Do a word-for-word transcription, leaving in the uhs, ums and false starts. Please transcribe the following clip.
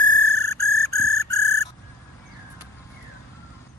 (no speech)